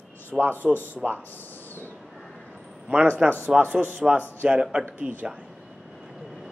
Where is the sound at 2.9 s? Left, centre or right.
Right.